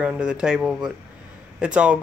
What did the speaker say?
under the table, but it's all